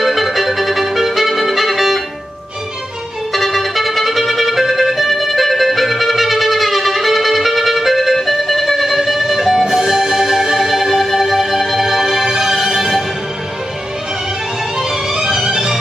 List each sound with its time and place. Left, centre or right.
0.0 s music: centre
3.3 s music: centre
14.8 s music: centre